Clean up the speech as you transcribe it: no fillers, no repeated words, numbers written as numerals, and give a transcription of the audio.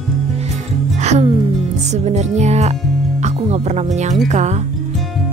Sebenarnya aku gak pernah menyangka.